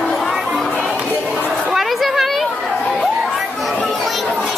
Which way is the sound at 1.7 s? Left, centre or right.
Centre.